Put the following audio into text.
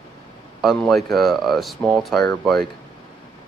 Unlike a small tire bike,